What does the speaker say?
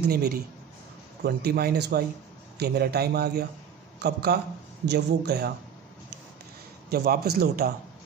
कितनी मेरी 20 minus Y, ये मेरा टाइम आ गया। कब का? जब वो गया, जब वापस लौटा।